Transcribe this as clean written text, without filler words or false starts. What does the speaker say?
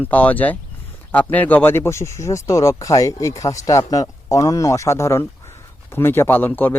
পাওয়া যায়। আপনার গবাদি পশুর সুস্বাস্থ্য রক্ষায় এই ঘাসটা আপনার অনন্য অসাধারণ ভূমিকা পালন করবে।